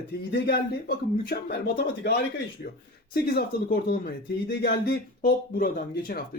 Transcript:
Teyide geldi. Bakın mükemmel matematik harika işliyor. 8 haftalık ortalamaya teyide geldi. Hop buradan geçen hafta.